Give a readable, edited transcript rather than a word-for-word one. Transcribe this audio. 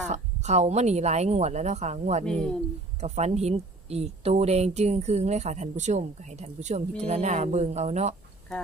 เข้ามานี่หลายงวดแล้วเนาะค่ะ งวดนี้ แม่น ก็ฝันเห็นอีก โตแดงจึ่งขึ่งเลยค่ะท่านผู้ชม ก็ให้ท่านผู้ชมพิจารณาเบิ่งเอาเนาะ ค่